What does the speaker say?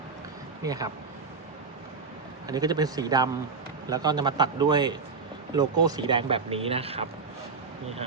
เนี่ยครับ อันนี้ก็จะเป็นสีดำแล้วก็จะมาตัดด้วย โลโก้สีแดงแบบนี้นะครับ นี่ฮะ